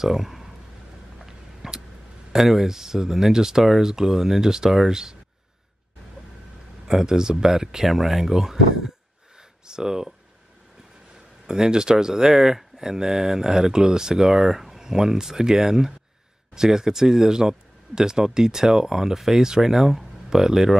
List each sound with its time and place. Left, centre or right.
0.0 s speech: centre
1.2 s tick-tock: centre
2.3 s speech: centre
6.9 s speech: centre
11.4 s speech: centre